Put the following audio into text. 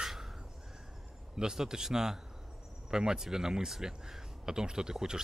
Достаточно поймать себя на мысли о том, что ты хочешь.